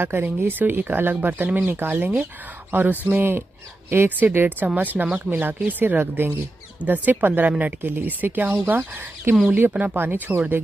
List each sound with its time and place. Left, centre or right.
0.0 s speech: right